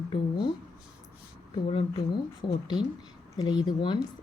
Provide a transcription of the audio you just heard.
டூவும் 12 டூவும் 14. இதில் இது ஒன்ஸ்.